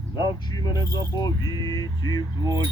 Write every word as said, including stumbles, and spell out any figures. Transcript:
Навчи мене заповітів Твоїх.